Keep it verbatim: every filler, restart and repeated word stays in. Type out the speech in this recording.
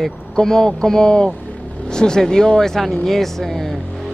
¿Cómo, cómo sucedió esa niñez? Eh,